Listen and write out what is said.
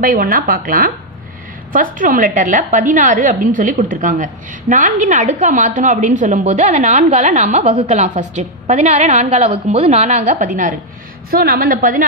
By ஒன்னா பார்க்கலாம். First Rome லெட்டரில் 16 அப்படின்னு சொல்லி கொடுத்துருக்காங்க. நான்கின் அடுக்கா மாற்றணும் அப்படின்னு சொல்லும்போது அந்த நான்கால நாம வகுக்கலாம். ஃபர்ஸ்ட் 16 நான்கால வகுக்கும்போது நானாங்க 16. ஸோ நம்ம இந்த 16.